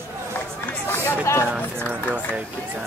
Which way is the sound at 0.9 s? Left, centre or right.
Left.